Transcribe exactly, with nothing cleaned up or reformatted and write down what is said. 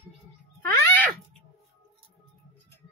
हाँ।